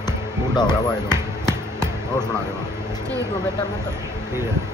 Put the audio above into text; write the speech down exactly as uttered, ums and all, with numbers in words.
बूढ़ा हो गया भाई तो। और सुना दे। ठीक हूँ बेटा मैं तो। ठीक है।